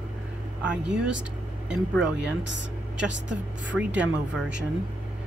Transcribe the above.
I used Embrilliance, just the free demo version.